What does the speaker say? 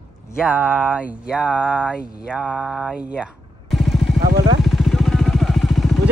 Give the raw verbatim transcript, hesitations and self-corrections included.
या या या या क्या बोल रहा है?